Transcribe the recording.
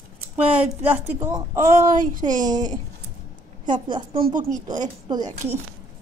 Fuera del plástico. ¡Ay! Se aplastó un poquito esto de aquí.